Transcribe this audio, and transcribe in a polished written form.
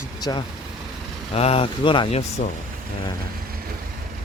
진짜. 아, 그건 아니었어. 예.